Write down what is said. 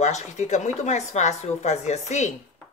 Eu acho que fica muito mais fácil eu fazer assim.